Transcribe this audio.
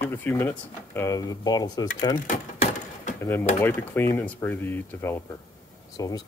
Give it a few minutes. The bottle says 10, and then we'll wipe it clean and spray the developer. So I'm just